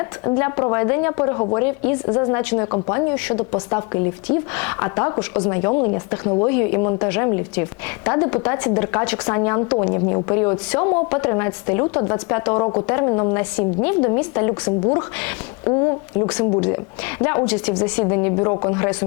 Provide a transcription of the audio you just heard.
Для проведення переговорів із зазначеною компанією щодо поставки ліфтів, а також ознайомлення з технологією і монтажем ліфтів. Та депутатці Деркач Оксані Антонівні у період з 7 по 13 лютого 2025 року терміном на 7 днів до міста Люксембург у Люксембурзі для участі в засіданні Бюро Конгресу.